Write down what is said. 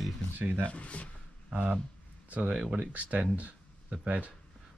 You can see that, so that it will extend the bed.